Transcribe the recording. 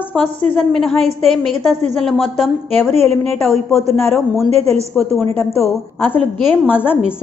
First season మినహాయిస్తే మిగతా సీజన్లు మొత్తం ఎవరు ఎలిమినేట్ అయిపోతున్నారో ముందే తెలిసిపోతూ ఉండటంతో అసలు గేమ్ మజా మిస్.